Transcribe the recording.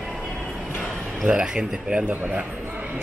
Toda la gente esperando para